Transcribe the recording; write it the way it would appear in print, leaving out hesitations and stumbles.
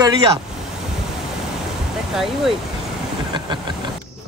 കഴിയാ. കൈ പോയി.